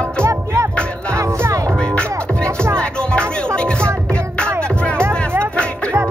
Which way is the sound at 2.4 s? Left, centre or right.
Right.